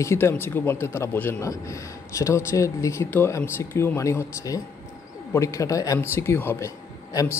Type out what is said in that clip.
লিখিত এমসিকিউ বলতে তারা বোঝেন না। সেটা হচ্ছে লিখিত এমসিকিউ মানে হচ্ছে পরীক্ষাটা এমসিকিউ হবে।